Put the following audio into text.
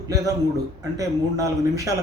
లేదా 3 అంటే 3-4 నిమిషాల.